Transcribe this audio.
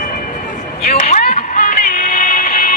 You work for me.